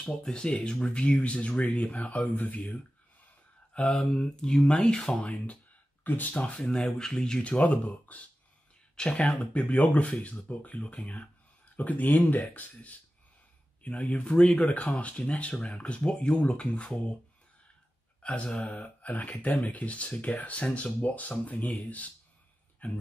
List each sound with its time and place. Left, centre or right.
0.0 s speech: centre; by 2.8 s left
3.7 s speech: centre
6.0 s speech: left
7.0 s speech: centre
7.4 s speech: left
8.9 s speech: centre
18.2 s speech: left